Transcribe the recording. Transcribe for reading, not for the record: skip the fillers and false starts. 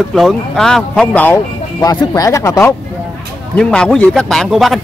Lực lượng, phong độ và sức khỏe rất là tốt. Nhưng mà quý vị các bạn, cô bác anh.